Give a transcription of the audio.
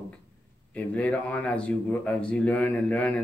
If later on, as you grow, as you learn and learn and